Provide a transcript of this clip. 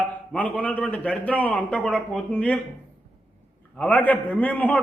మనకున్నటువంటి దరిద్రం అంతా కూడా పోతుంది. అలాగే బ్రహ్మీ ముహూర్తం.